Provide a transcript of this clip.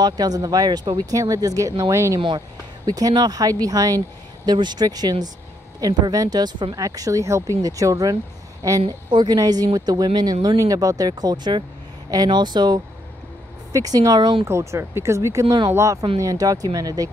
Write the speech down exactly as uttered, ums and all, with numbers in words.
Lockdowns and the virus, but we can't let this get in the way anymore. We cannot hide behind the restrictions and prevent us from actually helping the children and organizing with the women and learning about their culture and also fixing our own culture, because we can learn a lot from the undocumented. They